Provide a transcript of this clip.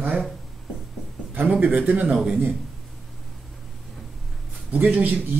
가요? 닮은 비 몇 대면 나오겠니? 무게중심.